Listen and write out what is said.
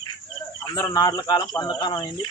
అందరూ నాట్ల కాలం పండ్ల కాలం అయింది.